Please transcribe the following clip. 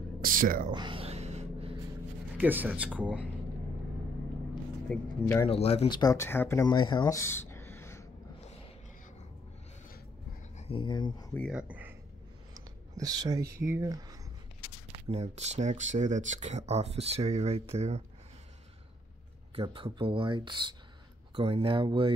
So, I guess that's cool. I think 9/11's about to happen in my house. And we got this right here. We have snacks there. That's office area right there. Got purple lights going that way.